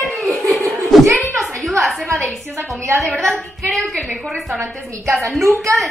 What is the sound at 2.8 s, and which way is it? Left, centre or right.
Speech, right.